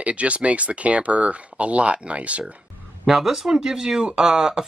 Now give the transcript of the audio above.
It just makes the camper a lot nicer. Now this one gives you a